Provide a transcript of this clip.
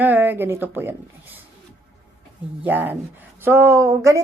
Ganito po yan, guys. Ayan. So, ganito.